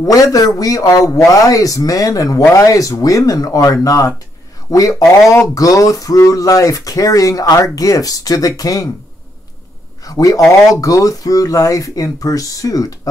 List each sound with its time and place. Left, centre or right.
0.0 s speech: left
10.0 s speech: left